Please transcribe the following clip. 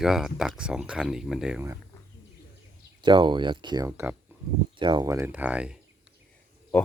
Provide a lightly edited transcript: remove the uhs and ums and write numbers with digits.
ก็ตักสองคันอีกเหมือนเดิมครับ เจ้ายักษ์เขียวกับเจ้าวาเลนไทน์ โอ้